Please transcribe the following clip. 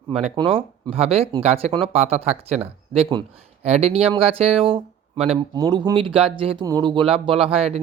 মানে কোনোভাবে গাছে কোনো পাতা থাকছে না। দেখুন, অ্যাডেনিয়াম গাছেরও মানে মরুভূমির গাছ, যেহেতু মরু গোলাপ বলা হয়।